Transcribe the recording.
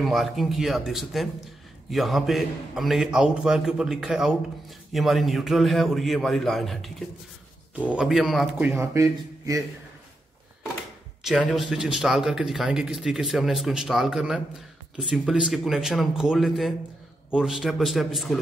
Marking की है, आप देख सकते हैं यहाँ पे हमने ये आउट वायर के ऊपर लिखा है आउट, ये हमारी न्यूट्रल है और ये हमारी लाइन है, ठीक है। तो अभी हम आपको यहाँ पे ये change over switch install करके दिखाएंगे किस तरीके से हमने इसको इंस्टॉल करना है। तो सिंपल इसके कनेक्शन हम खोल लेते हैं और step by step इसको।